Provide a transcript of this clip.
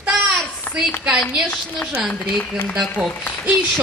Stars и, конечно же, Андрей Кондаков. И еще